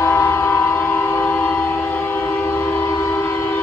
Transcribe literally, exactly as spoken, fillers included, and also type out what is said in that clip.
(no speech)